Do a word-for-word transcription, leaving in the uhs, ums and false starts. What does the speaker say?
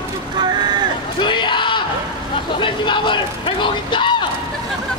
축하해! 주희야! 플래시마블 백억 있다!